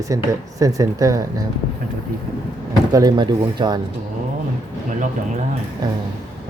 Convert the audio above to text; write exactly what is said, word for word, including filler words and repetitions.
เส้นเส้น center นะครับ มันตัวทีครับ ก็เลยมาดูวงจร โอ้มันมันล็อกอย่างล่าง อ่า